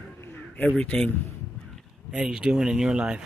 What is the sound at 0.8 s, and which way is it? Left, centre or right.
Speech, centre.